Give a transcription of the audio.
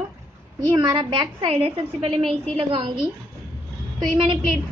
ये हमारा back side है, सबसे पहले मैं इसे लगाऊंगी। तो ये मैंने प्लेट।